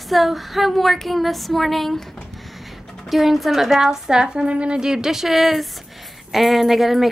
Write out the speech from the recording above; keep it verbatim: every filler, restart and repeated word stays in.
So I'm working this morning, doing some eval stuff, and I'm gonna do dishes, and I gotta make